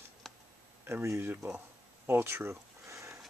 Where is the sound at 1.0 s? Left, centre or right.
Right.